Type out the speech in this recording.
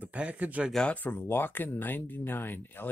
The package I got from Lockin 99,